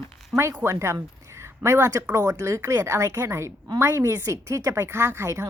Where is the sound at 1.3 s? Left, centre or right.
Right.